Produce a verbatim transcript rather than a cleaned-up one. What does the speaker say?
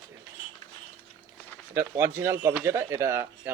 এটা original copy যেটা, এটা।